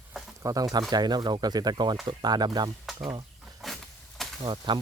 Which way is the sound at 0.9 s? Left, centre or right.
Right.